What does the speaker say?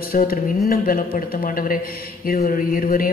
ஸ்தோத்திரம். இன்னும் பலப்படுத்தும் ஆண்டவரே. இருவரையும்.